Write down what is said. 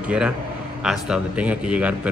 Quiera, hasta donde tenga que llegar. Pero